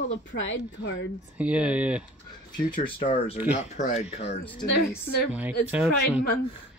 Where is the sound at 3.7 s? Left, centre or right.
Left.